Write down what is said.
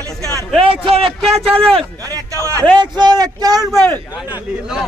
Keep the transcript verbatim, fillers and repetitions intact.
एक सौ एक्क्याचाळीस, एक सौ एक्क्यावन रुपये.